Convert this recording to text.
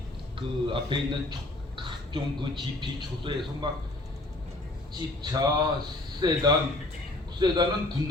그 앞에 있는 각종 그 GP 초소에서 막 집차, 세단은.